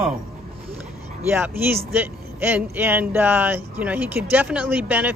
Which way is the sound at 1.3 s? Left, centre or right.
Centre.